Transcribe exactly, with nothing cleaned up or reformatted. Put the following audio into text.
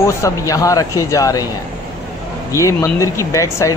वो सब यहाँ रखे जा रहे हैं। ये मंदिर की बैक साइड।